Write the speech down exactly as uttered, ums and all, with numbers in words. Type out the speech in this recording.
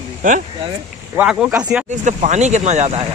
हैं? वाह को कासिया देख सकते पानी कितना ज्यादा है।